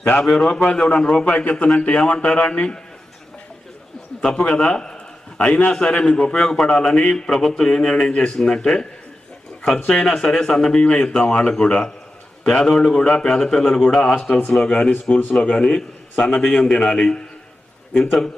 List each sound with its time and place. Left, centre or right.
0.2 s a man's voice: centre
4.2 s a man's voice: centre
12.5 s a man's voice: centre
16.7 s a man's voice: centre